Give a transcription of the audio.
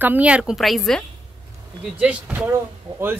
கம்மியாக இருக்கும் ப்ரைஸு. இது ஜஸ்ட்.